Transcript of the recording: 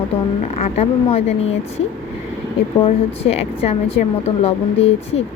মতন আটা বা ময়দা নিয়েছি। এরপর হচ্ছে 1 চামচের মতন লবণ দিয়েছি।